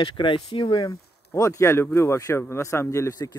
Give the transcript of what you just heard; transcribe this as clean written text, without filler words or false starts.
Красивые. Вот я люблю вообще, на самом деле, всякие.